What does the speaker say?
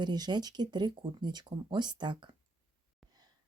Пиріжечки трикутничком, ось так.